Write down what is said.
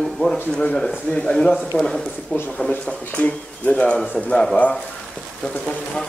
בואו נקשיב רגע לצליל, אני לא אספר לכם את הסיפור של חמשת החושים, זה לסדנה הבאה. זאת הכוס שלך?